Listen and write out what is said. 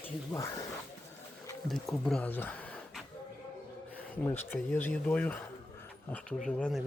Ті два дикобраза. Миска є з їдою, а хто живе, не.